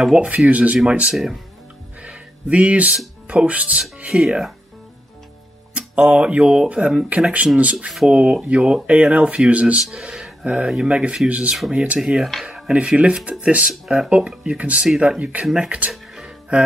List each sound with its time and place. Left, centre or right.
0.0 s speech: centre
1.1 s speech: centre
2.0 s a sound: right
3.3 s speech: right
4.1 s speech: centre
5.8 s speech: centre
7.7 s speech: centre
9.8 s speech: centre
10.4 s speech: right
12.0 s speech: centre; by 15.4 s right
15.4 s speech: centre
15.9 s music: centre